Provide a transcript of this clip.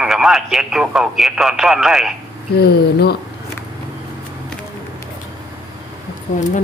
ก็มาเจ็ดอยู่เก้าเจ็ดตอนซ่อนเลย เออเนาะ ก่อนวัน